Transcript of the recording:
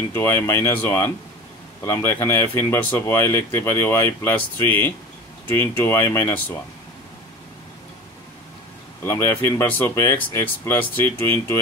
Into y minus one. তাহলে আমরা এখানে F inverse of Y লিখতে পারি y plus three two into y minus one. তাহলে আমরা f inverse of x, x plus three two into